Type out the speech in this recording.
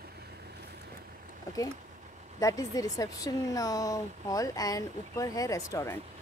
Okay, that is the reception hall and ऊपर है restaurant.